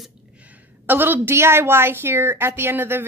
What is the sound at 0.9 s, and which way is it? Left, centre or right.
A woman's voice, right.